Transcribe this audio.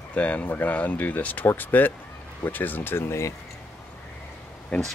Then we're gonna undo this Torx bit, which isn't in the